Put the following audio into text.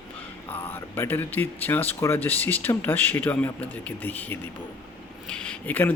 আর ব্যাটারিটি charge করার যে সিস্টেমটা সেটাও আমি আপনাদেরকে দেখিয়ে দিব। এখানে।